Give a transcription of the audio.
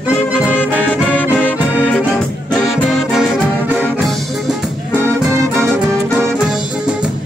(no speech)